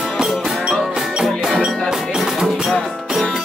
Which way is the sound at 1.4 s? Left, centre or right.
Centre.